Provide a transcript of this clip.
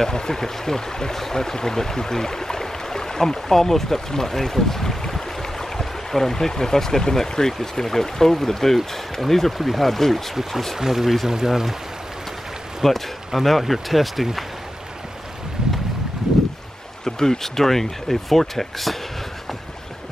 I think it's still, that's a little bit too deep. I'm almost up to my ankles, but I'm thinking if I step in that creek, it's going to go over the boots. And these are pretty high boots, which is another reason I got them. But I'm out here testing the boots during a vortex.